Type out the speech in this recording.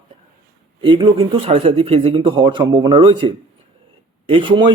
এইগুলো কিন্তু সাড়ে সাতি ফেজে কিন্তু হওয়ার সম্ভাবনা রয়েছে। এই সময়।